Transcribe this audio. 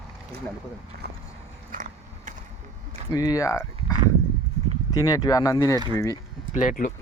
ఇవి తినేటివి, అన్నం తినేటివి ఇవి ప్లేట్లు.